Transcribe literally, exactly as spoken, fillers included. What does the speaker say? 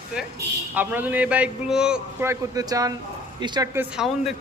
আপনারা যদি এই বাইকগুলো ক্রয় করতে চান, স্টার্ট করে সাউন্ড।